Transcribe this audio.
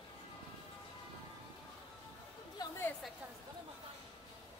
都唔知有咩食㗎，食嗰啲麥雞。